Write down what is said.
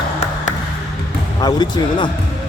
아, 우리 팀이구나.